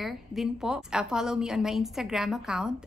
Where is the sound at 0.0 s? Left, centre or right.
Centre.